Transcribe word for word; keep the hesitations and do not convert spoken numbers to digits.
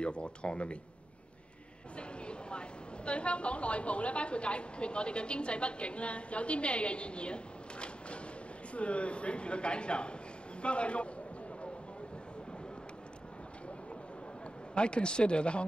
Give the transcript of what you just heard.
Of autonomy. 聲譽同埋對香港內部咧，包括解決我哋嘅經濟不景咧，有啲咩嘅意義咧？次選舉的感想，你剛才用。 I consider the Hong